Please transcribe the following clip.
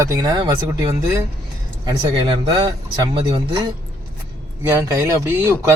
பார்த்தீங்கன்னா வசுக்குட்டி வந்து அனிஷா கையில் இருந்தால் சம்மதி வந்து என் கையில் அப்படியே.